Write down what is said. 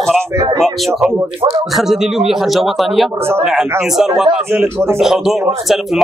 أخرى. وشكرا. الخرجه ديال اليوم هي خرجه وطنية. نعم، إنزال وطني بحضور مختلف.